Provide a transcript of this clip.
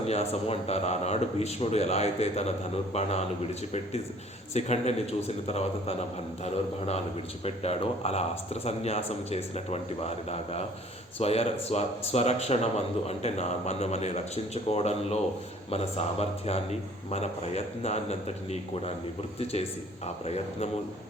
సన్యాసము అంటారు. ఆనాడు భీష్ముడు ఎలా అయితే తన ధనుర్బాణాలు విడిచిపెట్టి శిఖండిని చూసిన తర్వాత తన ధనుర్బాణాలు విడిచిపెట్టాడో, అలా అస్త్ర సన్యాసం చేసినటువంటి వారిలాగా స్వరక్షణ మందు అంటే మనం రక్షించుకోవడంలో మన సామర్థ్యాన్ని, మన ప్రయత్నాన్నంతటినీ కూడా నివృత్తి చేసి ఆ ప్రయత్నము.